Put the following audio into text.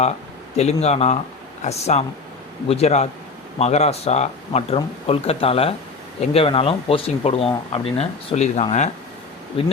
தெலுங்கானா, அஸ்ஸாம், குஜராத், மகாராஷ்டிரா மற்றும் கொல்கத்தாவில் எங்கே வேணாலும் போஸ்டிங் போடுவோம் அப்படின்னு சொல்லியிருக்காங்க.